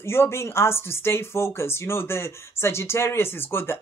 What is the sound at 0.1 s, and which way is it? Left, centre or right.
Speech, left.